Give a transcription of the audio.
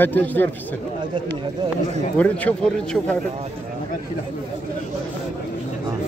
هاد ايش داير في السن؟ وريد تشوف، وريد تشوف عافاك.